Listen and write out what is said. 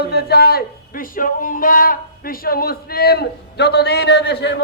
বলতে চাই, বিশ্ব উম্মাহ, বিশ্ব মুসলিম যতদিন দেশের।